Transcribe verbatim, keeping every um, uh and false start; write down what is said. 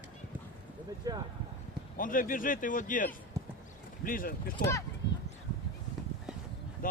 До м'яча. Он же бежит, его держит. Ближе, пешком.